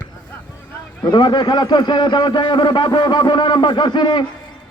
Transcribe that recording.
প্রথমার্ধের খেলা চলছে। বাবু বাবু 9 নম্বর জার্সি।